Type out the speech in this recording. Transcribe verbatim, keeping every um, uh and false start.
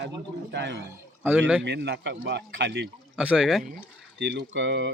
अजून टाइम आहे. अजून लय? मेन नाका बा- खाली. असं आहे काय? ते लोक.